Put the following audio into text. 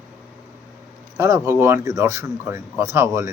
তারা ভগবানকে দর্শন করেন, কথা বলেন।